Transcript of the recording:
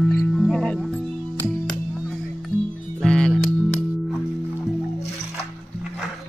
Anai, anai.